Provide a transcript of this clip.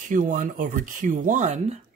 Q1 over Q1.